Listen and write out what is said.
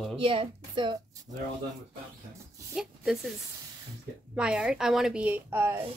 Yeah, so they're all done with fountain pens. Yeah, this is my art. I want to be a